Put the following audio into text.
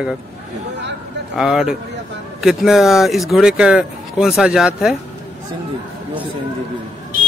और कितना इस घोड़े का कौन सा जात है? सिंधी, प्योर सिंधी।